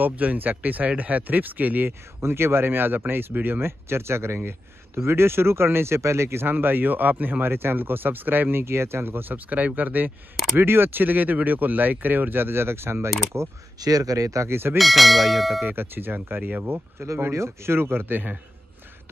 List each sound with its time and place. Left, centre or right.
0.0 s speech: right
13.7 s speech: right
14.5 s speech: right
14.8 s speech: centre
15.6 s speech: right
17.3 s speech: right